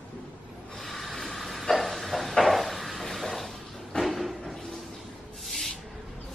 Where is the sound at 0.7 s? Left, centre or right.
Centre.